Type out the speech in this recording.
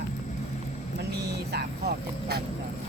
มันมีสามข้อเจ็ดตอน